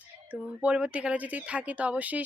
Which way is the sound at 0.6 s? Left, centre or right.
Right.